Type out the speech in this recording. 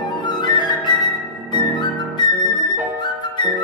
(no speech)